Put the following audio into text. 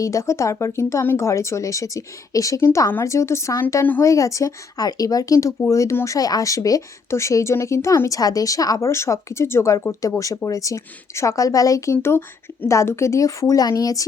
এই দেখো, তারপর কিন্তু আমি ঘরে চলে এসেছি। এসে কিন্তু আমার যেহেতু স্নান টান হয়ে গেছে, আর এবার কিন্তু পুরোহিত মশাই আসবে, তো সেই জন্য কিন্তু আমি ছাদে এসে আবারও সব কিছু জোগাড় করতে বসে পড়েছি। সকালবেলায় কিন্তু দাদুকে দিয়ে ফুল আনিয়েছি।